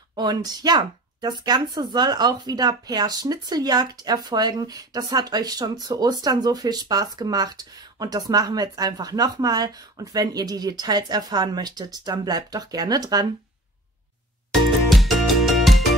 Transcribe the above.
Und ja, das Ganze soll auch wieder per Schnitzeljagd erfolgen. Das hat euch schon zu Ostern so viel Spaß gemacht und das machen wir jetzt einfach nochmal. Und wenn ihr die Details erfahren möchtet, dann bleibt doch gerne dran.